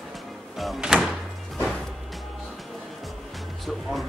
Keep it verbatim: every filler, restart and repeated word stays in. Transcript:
Um, so on.